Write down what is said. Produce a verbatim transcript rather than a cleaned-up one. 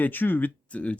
Я чую від е,